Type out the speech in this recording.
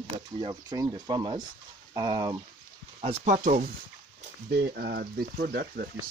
That we have trained the farmers as part of the product that we